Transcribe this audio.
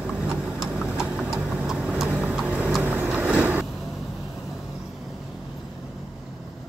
(no speech)